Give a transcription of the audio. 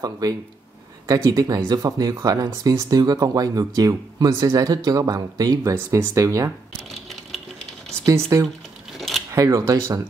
Phần viền. Các chi tiết này giúp Fafnir có khả năng spin steal các con quay ngược chiều. Mình sẽ giải thích cho các bạn một tí về spin steal nhé. Spin steal hay rotation.